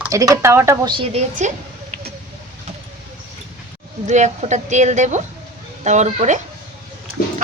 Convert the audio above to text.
এদিকে তাওয়াটা বসিয়ে দিয়েছি, 2-1 ফোঁটা তেল দেব তাওয়ার উপরে।